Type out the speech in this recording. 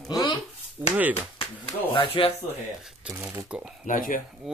嗯，五黑吧。不够啊，哪缺？四黑。怎么不够？哪缺？